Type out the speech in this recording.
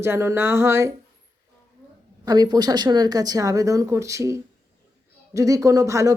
যেন না হয়। আমি প্রশাসনের কাছে আবেদন করছি, যদি কোনো ভালো।